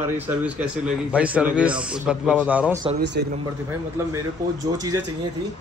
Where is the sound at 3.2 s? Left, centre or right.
Right.